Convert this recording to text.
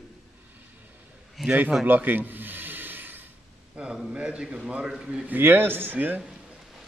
Yay for blocking. Oh, the magic of modern communication. Yes, yeah.